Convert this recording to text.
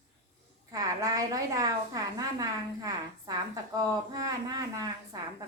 ค่ะลายร้อยดาวค่ะ หน้านางค่ะสามตะกอผ้าหน้านางสามตะ